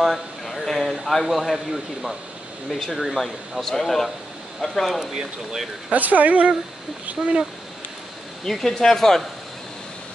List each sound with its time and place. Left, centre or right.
0.0 s a sound: centre
0.9 s speech: centre
3.6 s speech: centre
5.0 s speech: centre
5.9 s speech: right
8.5 s speech: centre